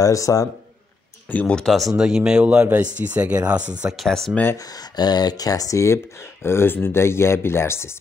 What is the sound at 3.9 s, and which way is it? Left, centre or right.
Speech, centre.